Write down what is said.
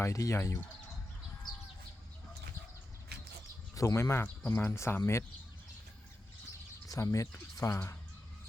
บที่ใหญ่อยู่ สูงไม่มากประมาณ 3 เมตร 3 เมตรฝ่า